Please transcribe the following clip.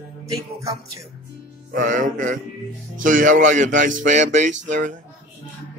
They will come to. All right, okay. So you have like a nice fan base and everything?